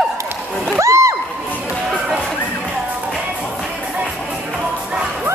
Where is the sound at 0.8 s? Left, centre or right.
Right.